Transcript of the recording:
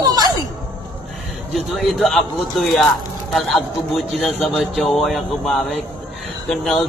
Mau maling? Justru itu aku tuh ya, kan aku tuh bucinan sama cowok yang kemarin kenal.